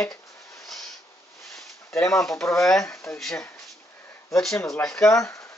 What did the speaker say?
Které mám poprvé, takže začneme zlehka.